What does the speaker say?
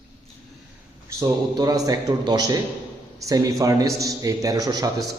So Uttara sector 10-এ semi furnished এই 1307।